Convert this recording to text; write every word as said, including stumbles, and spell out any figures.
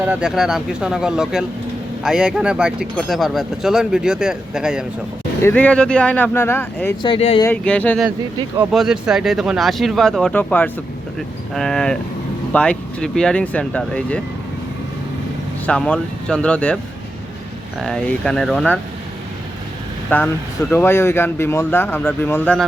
যারা দেখরা রামকৃষ্ণনগর লোকাল আইয়া এখানে বাইক ঠিক করতে পারবে। তো চলুন, ভিডিওতে দেখাই আমি সব। এদিকে যদি আইন আপনারা, এই সাইডে এই গ্যাস এজেন্সি, ঠিক অপোজিট সাইডে দেখুন আশীর্বাদ auto parts bike repairing centre. এই যে শ্যামল চন্দ্রদেব এইখানের ওনার, তান ছোটো ভাই ওইখান বিমলদা, আমরা বিমলদা নামে।